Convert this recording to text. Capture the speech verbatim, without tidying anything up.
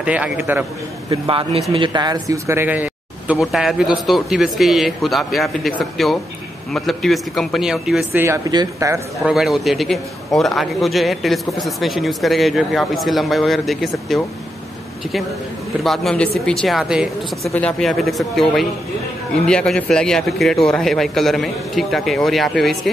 आते हैं आगे की तरफ। फिर बाद में इसमें जो टायर्स यूज़ करे गए तो वो टायर भी दोस्तों T V S के ही है, खुद आप यहाँ पे देख सकते हो, मतलब T V S की कंपनी है और T V S से यहाँ पे जो टायर प्रोवाइड होते हैं, ठीक है। और आगे को जो है telescopic suspension use करे गए, जो कि आप इसकी लंबाई वगैरह देख ही सकते हो, ठीक है। फिर बाद में हम जैसे पीछे आते हैं तो सबसे पहले आप यहाँ पे देख सकते हो भाई इंडिया का जो फ्लैग यहाँ पे क्रिएट हो रहा है भाई कलर में, ठीक ठाक है। और यहाँ पे इसके।